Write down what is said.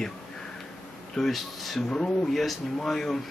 То есть в RAW я снимаю.